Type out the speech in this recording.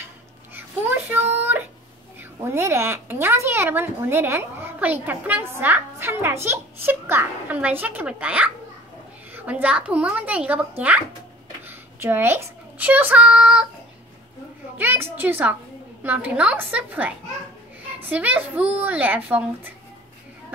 Bonjour! 오늘은 안녕하세요 여러분. 오늘은 폴리탁 프랑스어 3-10과 한번 시작해볼까요? 먼저 본문 먼저 읽어볼게요. Joyeux 추석! Joyeux 추석. Maintenant c'est prêt. Servez-vous les fonds.